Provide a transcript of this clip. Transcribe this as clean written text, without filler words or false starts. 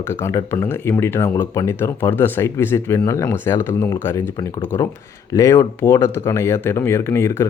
Contact பண்ணுங்கள். இமீடியட்டாக நான் உங்களுக்கு பண்ணித்தரோம். Further side visit வேணுனாலும் நம்ம சேலத்துலேருந்து உங்களுக்கு அரேஞ்ச் பண்ணி கொடுக்குறோம். லேஅவுட் போடுறதுக்கான ஏற்ற இடம் ஏற்கனவே இருக்கிற.